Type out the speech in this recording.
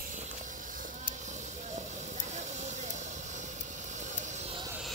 Back up a little bit.